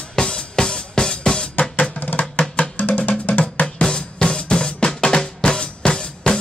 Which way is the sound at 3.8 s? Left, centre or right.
Left.